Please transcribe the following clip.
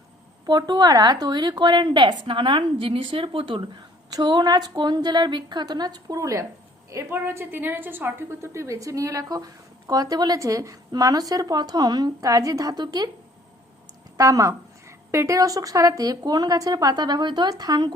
পটুয়ারা তৈরি করেন ড্যাশ নানান জিনিসের পুতুল। ছৌ নাচ কোন জেলার বিখ্যাত নাচ? পুরুলিয়া। এরপর রয়েছে তিনে রয়েছে সঠিক উত্তরটি বেছে নিয়ে লেখো। কতে বলেছে মানুষের প্রথম কাজী ধাতু কি? তামা। পেটের অসুখ সারাতে কোন গাছের পাতা ব্যবহৃত হয়? থান।